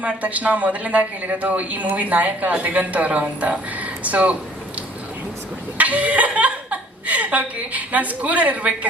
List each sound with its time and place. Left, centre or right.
0.0 s a man's voice: right
5.7 s speech: right